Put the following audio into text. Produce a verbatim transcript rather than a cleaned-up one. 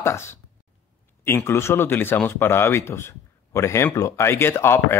Incluso lo utilizamos para hábitos. Por ejemplo, I get up.